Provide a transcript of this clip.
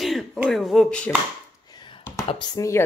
Ой, в общем, обсмеяться.